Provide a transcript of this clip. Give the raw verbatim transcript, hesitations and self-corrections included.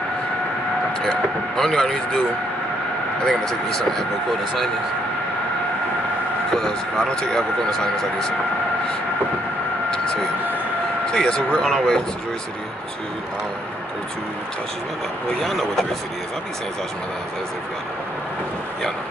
Yeah. Only thing I need to do, I think I'm gonna take me some Advil Cold and Sinus. Because if I don't take Advil Cold and Sinus, I get sick. So yeah. So yeah, so we're on our way to Jersey City to um go to Tasha's mother. Well, y'all know what Jersey City is. I be saying Tasha's mother house as if y'all know. Y'all know.